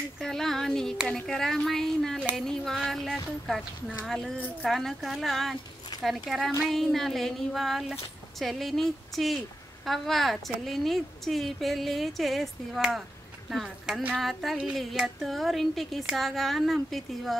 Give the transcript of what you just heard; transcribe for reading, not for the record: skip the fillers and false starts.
కలాని కనికరమైన లేని వాళ్ళకు కట్నాలు కనుకలాని కనికరమైన లేని వాళ్ళ చెల్లినిచ్చి అవ్వ చెల్లినిచ్చి పెళ్ళి చేస్తివా, నా కన్నా తల్లి అత్తోరింటికి సాగా నంపితివా.